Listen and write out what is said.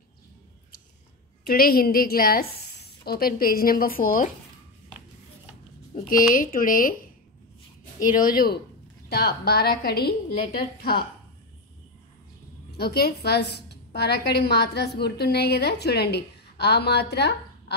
Today Hindi class, open page number 4. Okay, today ఈరోజు టా బారాకడి letter ఠ. Okay, first బారాకడి మాత్రాస్ గుర్తున్నాయి కదా, చూడండి. ఆ మాత్ర.